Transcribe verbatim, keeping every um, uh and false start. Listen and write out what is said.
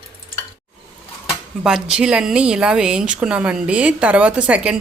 బజ్జీలన్నీ ఇలా వేయించుకున్నామండి. తర్వాత సెకండ్.